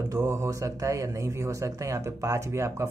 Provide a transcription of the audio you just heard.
2 हो सकता है या नहीं भी हो सकता है। यहाँ पे 5 भी आपका।